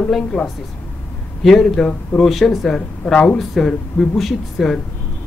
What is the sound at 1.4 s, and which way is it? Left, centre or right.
A woman's voice, centre.